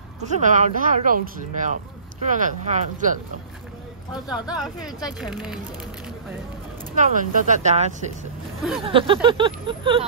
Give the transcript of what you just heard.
不是没有，我觉得它的肉质没有，就有点太韧了。我找到是在前面一点。那我们就再等下吃一次。